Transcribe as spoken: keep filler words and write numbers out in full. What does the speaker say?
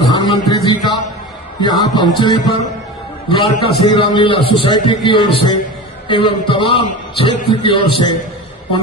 प्रधानमंत्री जी का यहाँ पहुंचने पर द्वारका श्री रामलीला सोसाइटी की ओर से एवं तमाम क्षेत्र की ओर से।